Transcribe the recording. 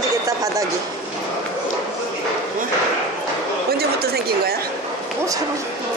되겠다, 바닥이. 응? 언제부터 생긴 거야? 뭐 새로.